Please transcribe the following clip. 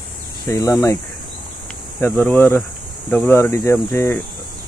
शैला नाईक, त्याचबरोबर WRDचे आमचे.